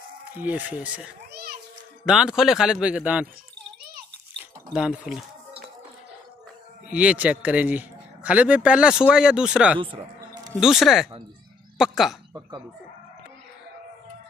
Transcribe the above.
ये फेस है। दांत खोले खालिद भाई के, दांत दांत खोले। ये चेक करें जी। खालिद भाई, पहला सुआ या दूसरा? दूसरा। दूसरा है? हाँ जी। पक्का? पक्का दूसरा।